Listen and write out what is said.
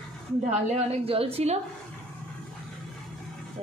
ডালে অনেক জল ছিল।